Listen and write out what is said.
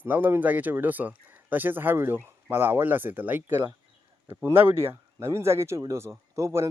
नवनवीन जागेच्या व्हिडिओसह. तसेच हा व्हिडिओ मला आवडला असेल तर लाईक करा. तर पुन्हा भेटूया नवीन जागेच्या व्हिडिओसह. तोपर्यंत.